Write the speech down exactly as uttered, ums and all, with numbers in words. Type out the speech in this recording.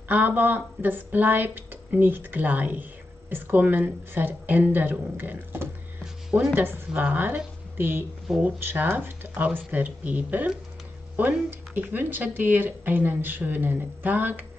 Aber das bleibt nicht gleich. Es kommen Veränderungen. Und das war die Botschaft aus der Bibel. Und ich wünsche dir einen schönen Tag.